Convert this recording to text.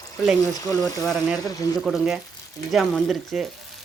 பிள்ளைங்க ஸ்கூல் விட்டு வர நேரத்தில் செஞ்சு கொடுங்க. எக்ஸாம் வந்துருச்சு.